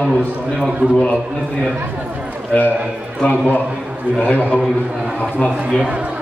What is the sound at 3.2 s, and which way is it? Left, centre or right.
A man's voice, left.